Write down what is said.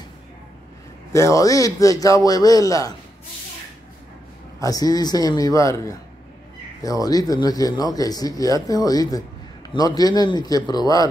Te jodiste, cabo de vela. Así dicen en mi barrio. Te jodiste, no es que no, que sí, que ya te jodiste. No tienes ni que probar.